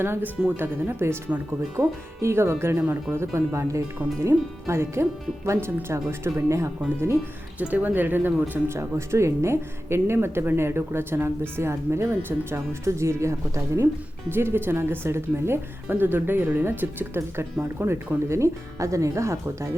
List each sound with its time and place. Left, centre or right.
0.0 s speech: right
7.6 s speech: right
14.3 s speech: right